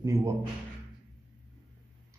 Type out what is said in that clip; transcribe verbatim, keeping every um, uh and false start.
اللي هو.